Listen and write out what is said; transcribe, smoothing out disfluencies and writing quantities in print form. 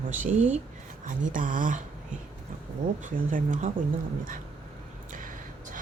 것이 아니다. 예, 라고 부연 설명하고 있는 겁니다. 자,